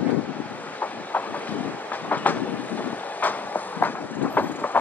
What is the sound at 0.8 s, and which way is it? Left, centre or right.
Train, left.